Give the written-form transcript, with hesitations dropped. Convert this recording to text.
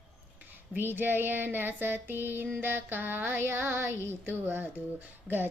ವಿಜಯನ ಸತಿಯಿಂದ ಕಾಯಾಯಿತು ಅದು.